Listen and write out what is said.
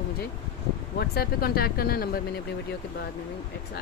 मुझे व्हाट्सएप पे कांटेक्ट करना। नंबर मैंने अपनी वीडियो के बाद में।